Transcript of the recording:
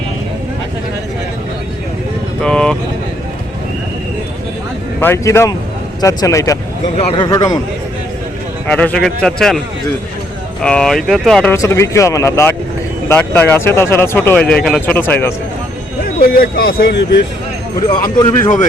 তো ভাই কি দাম চাচ্ছেন এইটা? 1800 কেমন। 1800 কেজি চাচ্ছেন? জি। এটা তো 1800 তো বিক্রি হবে না, দাগ দাগ টাগ আছে, তাছাড়া ছোট হয়ে যায়, এখানে ছোট সাইজ আছে। আছে 19-20, আম তো 19-20 হবে।